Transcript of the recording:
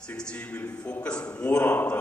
6G will focus more on the